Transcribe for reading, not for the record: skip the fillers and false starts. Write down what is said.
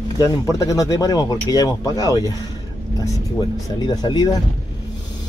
Ya no importa que nos demoremos porque ya hemos pagado ya. Así que bueno, salida, salida.